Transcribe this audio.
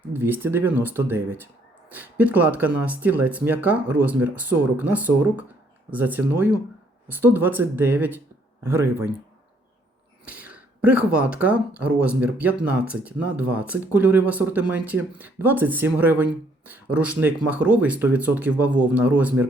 299. Підкладка на стілець м'яка, розмір 40 на 40 за ціною 129 гривень. Прихватка, розмір 15 на 20, кольори в асортименті, 27 гривень. Рушник махровий 100% бавовна, розмір.